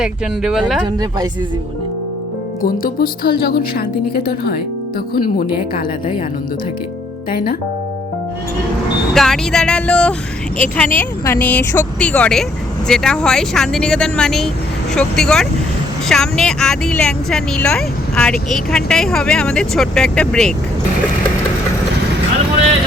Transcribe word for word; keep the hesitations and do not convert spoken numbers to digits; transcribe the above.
একজন রে বলা। একজন রে পাইছি জীবনে। গন্তব্যস্থল যখন শান্তিনিকেতন হয় তখন মনে এক আলাদাই আনন্দ থাকে, তাই না? গাড়ি দাঁড়ালো এখানে, মানে শক্তিগড়ে, যেটা হয় শান্তিনিকেতন মানেই শক্তিগড়। সামনে আদি ল্যাংচা নিলয়, আর এইখানটাই হবে আমাদের ছোট্ট একটা ব্রেক।